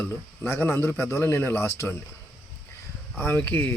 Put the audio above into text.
నాకన్నా అందరూ పెద్దవాళ్ళు, నేనే లాస్ట్ అండి. ఆమెకి.